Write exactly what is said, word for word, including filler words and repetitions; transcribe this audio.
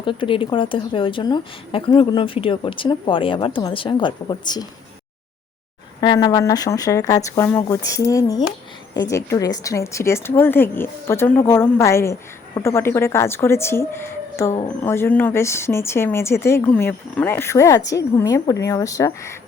একটু রেডি করাতে হবে, ওই জন্য এখনও কোনো ভিডিও করছি না, পরে আবার তোমাদের সঙ্গে গল্প করছি। রান্নাবান্না, সংসারের কাজকর্ম গুছিয়ে নিয়ে এই যে একটু রেস্ট নিচ্ছি। রেস্ট বলতে গিয়ে প্রচণ্ড গরম বাইরে, হুটোপাটি করে কাজ করেছি, তো ওই জন্য বেশ নিচে মেঝেতেই ঘুমিয়ে, মানে শুয়ে আছি, ঘুমিয়ে পড়িনি অবশ্য।